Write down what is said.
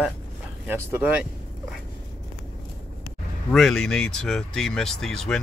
Yesterday. Really need to demist these windows.